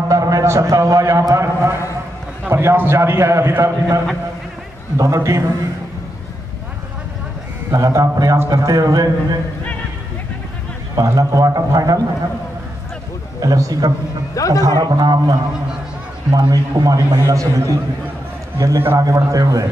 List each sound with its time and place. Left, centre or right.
0.1 s a man's voice: right
7.7 s a man's voice: right
11.0 s a man's voice: right
13.4 s a man's voice: right
14.3 s a man's voice: left
14.8 s a man's voice: right
18.9 s a man's voice: right